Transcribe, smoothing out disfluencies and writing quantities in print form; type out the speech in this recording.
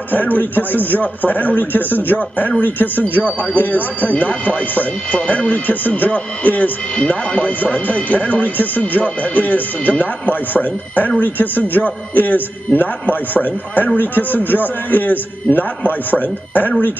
Henry Kissinger, Henry Kissinger, Henry Kissinger is not my friend. Henry Kissinger is not my friend. Henry Kissinger is not my friend. Henry Kissinger is not my friend. Henry Kissinger is not my friend. Henry.